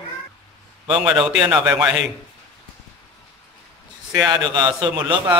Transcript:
Vâng, và đầu tiên là về ngoại hình. Xe được sơn một lớp.